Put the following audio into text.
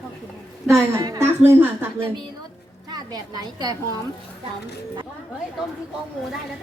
ได้ค่ะ ตักเลยค่ะ ตักเลย มีรสชาติแบบไหนแต่หอมหอม เฮ้ยต้มที่โครงหมูได้แล้ว